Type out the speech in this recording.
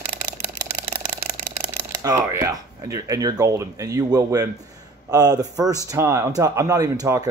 Oh yeah, and you're golden, and you will win. The first time, I'm not even talking.